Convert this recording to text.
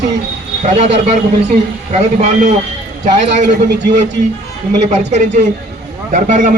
ప్రజా దర్బార్కు పిలిచి ప్రగతి భవన్లో ఛాయ్ తాగేలోపు మీ జీవో ఇచ్చి మిమ్మల్ని పరిష్కరించి దర్బార్గా.